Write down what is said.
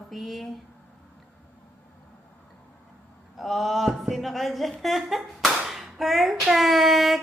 Oh, sino ka dyan? Perfect!